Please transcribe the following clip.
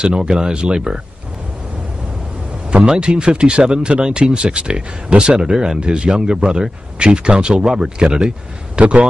In organized labor. From 1957 to 1960, the senator and his younger brother, Chief Counsel Robert Kennedy, took on